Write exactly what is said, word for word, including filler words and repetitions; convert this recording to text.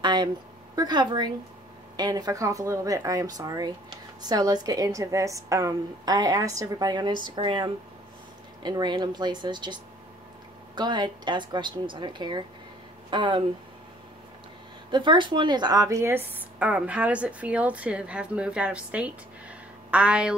I'm recovering, and if I cough a little bit, I am sorry. So let's get into this. Um, I asked everybody on Instagram and random places, just go ahead, ask questions, I don't care. Um, the first one is obvious. Um, how does it feel to have moved out of state? I